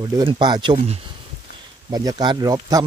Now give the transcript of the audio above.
เดินป่าชม บรรยากาศรอบถ้ำ